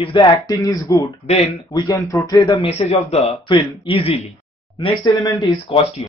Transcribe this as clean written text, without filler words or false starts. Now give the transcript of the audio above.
If the acting is good, then we can portray the message of the film easily. Next element is costume.